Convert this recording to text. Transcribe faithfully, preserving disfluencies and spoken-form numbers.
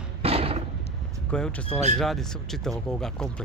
Koja je učestvovala u izgradnji čitavog ovoga kompleksa.